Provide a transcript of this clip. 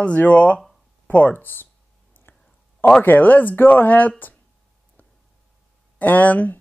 0 ports. Okay, let's go ahead and